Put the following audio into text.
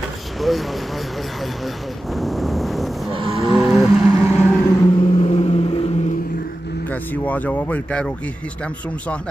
हाय, हाय, हाय, हाय, हाय, हाय। कैसी आवाज आवा भाई टायरों की, इस टाइम सुनसान।